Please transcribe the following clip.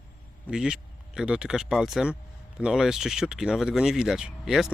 Widzisz, jak dotykasz palcem, ten olej jest czyściutki, nawet go nie widać. Jest?